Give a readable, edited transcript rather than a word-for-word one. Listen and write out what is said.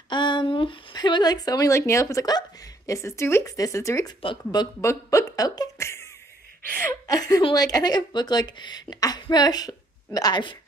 I booked like so many like nail appointments, like, well, this is 3 weeks, this is 3 weeks, book, book, book, book, okay. And I'm like, I think I booked like an eyebrow.